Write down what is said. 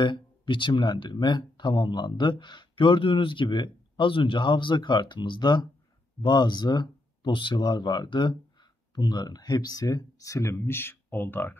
Biçimlendirme tamamlandı. Gördüğünüz gibi az önce hafıza kartımızda bazı dosyalar vardı. Bunların hepsi silinmiş oldu arkadaşlar.